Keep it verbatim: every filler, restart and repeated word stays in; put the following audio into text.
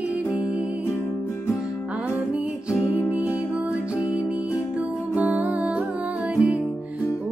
আমি চিনি গো চিনি তোমারে।